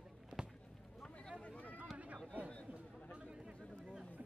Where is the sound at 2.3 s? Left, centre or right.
Right.